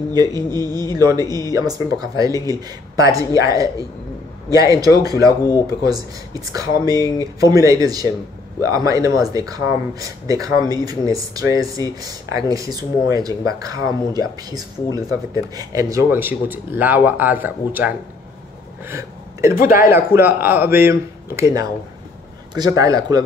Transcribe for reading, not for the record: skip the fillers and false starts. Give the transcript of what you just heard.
Ilona ama-springbok avalelekile, but ngiya-enjoy ukudlula kuwo because it's calming for mina. It is shame. Ama-animals, they calm if ngine-stress, akungehlisa umoya nje, ngiba calm nje, peaceful and stuff like that. And njengoba ngisho ukuthi lawa adla utshani and futhi hayi lakhula abe okay now, cishe hayi lakhula.